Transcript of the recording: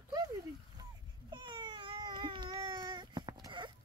کو میری؟